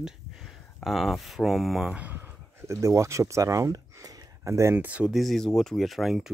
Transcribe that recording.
From the workshops around, and then so this is what we are trying to.